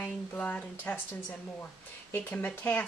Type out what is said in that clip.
Blood, intestines, and more. It can metastasize.